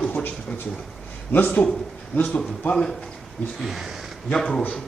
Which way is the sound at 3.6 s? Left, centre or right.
Centre.